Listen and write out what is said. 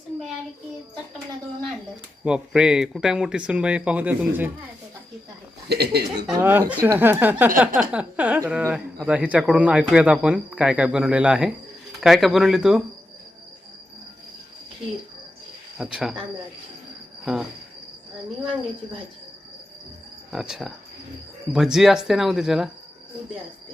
सुनबाई आली की चट्टमला दळून आणलं. बापरे, कुठे आहे मोठी सुनबाई? पाहू द्या तुमचे. आहे तो का तिथं आहे का? अच्छा, तर आता हिच्याकडून ऐकूयात आपण काय काय बनवलेलं आहे. काय काय बनवली तू? खीर. तांदळाची. आणि वांग्याची भाजी. अच्छा, भजी असते ना उद्याच्याला? उद्या असते.